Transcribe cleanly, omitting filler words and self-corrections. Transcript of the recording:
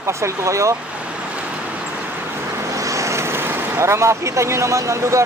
Pasyal ko kayo para makita nyo naman ang lugar.